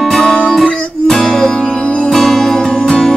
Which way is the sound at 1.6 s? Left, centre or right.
Left.